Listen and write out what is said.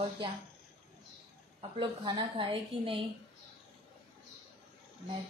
और क्या, आप लोग खाना खाए कि नहीं? मैं।